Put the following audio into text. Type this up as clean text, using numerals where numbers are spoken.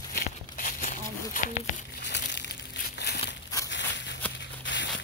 All the trees.